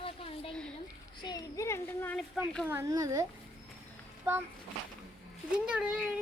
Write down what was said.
ഉണ്ടെങ്കിലും പക്ഷേ ഇത് രണ്ടെണ്ണമാണ് ഇപ്പം നമുക്ക് വന്നത്. അപ്പം ഇതിന്റെ ഉള്ളിൽ.